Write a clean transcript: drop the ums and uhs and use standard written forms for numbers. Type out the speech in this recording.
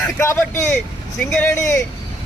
కాబట్టి సింగరేణి